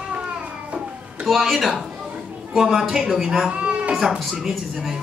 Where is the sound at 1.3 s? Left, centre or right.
Centre.